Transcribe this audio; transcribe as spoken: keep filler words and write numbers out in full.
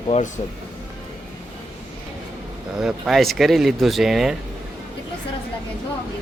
Purse. હવે pass કરી લીધું છે એણે. કેટલું સરસ લાગે જો.